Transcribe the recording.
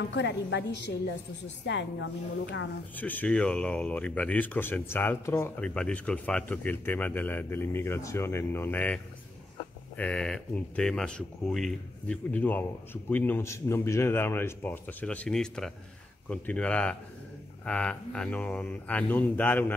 Ancora ribadisce il suo sostegno a Mimmo Lucano? Sì, io lo ribadisco senz'altro, ribadisco il fatto che il tema dell'immigrazione non è un tema su cui, di nuovo, su cui non bisogna dare una risposta. Se la sinistra continuerà a non dare una